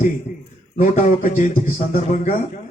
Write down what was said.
101 జయంతికి సందర్భంగా.